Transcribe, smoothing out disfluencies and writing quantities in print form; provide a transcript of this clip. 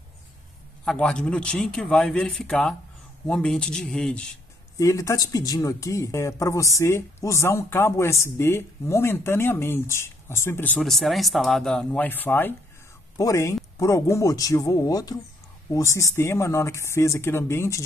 Aguarde um minutinho que vai verificar o ambiente de rede. Ele está te pedindo aqui para você usar um cabo USB momentaneamente. A sua impressora será instalada no Wi-Fi, porém, por algum motivo ou outro, o sistema, na hora que fez aquele ambiente